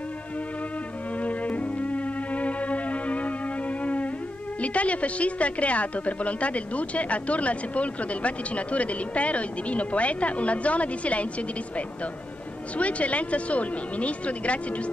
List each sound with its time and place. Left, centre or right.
1.1 s music: left
4.6 s a woman's voice: left